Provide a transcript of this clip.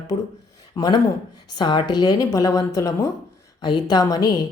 మనము సాటిలేని బలవంతులము అయితామని.